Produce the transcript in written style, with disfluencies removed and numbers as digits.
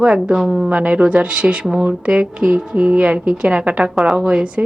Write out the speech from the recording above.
একদম মানে রোজার শেষ মুহূর্তে কি কি আর কি কেনাকাটা করা হয়েছে।